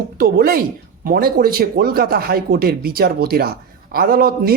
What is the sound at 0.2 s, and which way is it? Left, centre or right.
Speech, right.